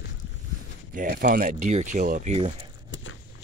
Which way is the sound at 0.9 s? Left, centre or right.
Right.